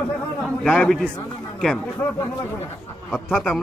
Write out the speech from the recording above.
Diabetes camp, অর্থাৎ আমরা।